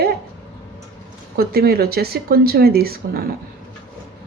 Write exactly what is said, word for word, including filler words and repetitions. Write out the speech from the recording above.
కొత్తిమీర వచ్చేసి కొంచెమే తీసుకున్నాను.